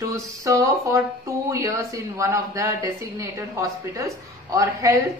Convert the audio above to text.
To serve for 2 years in one of the designated hospitals or health.